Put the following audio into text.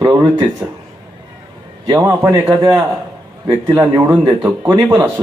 प्रवृत्तीचं. जेव्हा आपण एखाद्या व्यक्तीला निवडून देतो, कोणी पण असू.